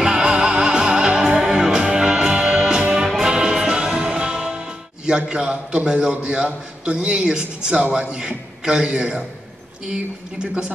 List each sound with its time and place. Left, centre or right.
0.0 s music: right
5.8 s a man's voice: right
7.8 s a man's voice: right
8.1 s a man's voice: right